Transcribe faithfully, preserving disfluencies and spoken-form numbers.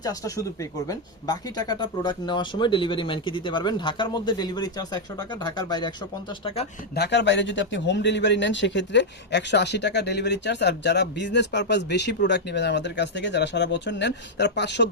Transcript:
চার্জটা শুধু পে করবেন, বাকি টাকাটা প্রোডাক্ট নেওয়ার সময় ডেলিভারি ম্যানকে দিতে পারবেন। ঢাকার মধ্যে ডেলিভারি চার্জ একশো টাকা, ঢাকার বাইরে একশো পঞ্চাশ টাকা। ঢাকার বাইরে যদি আপনি হোম ডেলিভারি নেন সেক্ষেত্রে একশো আশি টাকা ডেলিভারি চার্জ। আর যারা বিজনেস পারপাস বেশি প্রোডাক্ট নেবেন আমাদের কাছ থেকে, যারা সারা বছর নেন, তারা পাঁচশো।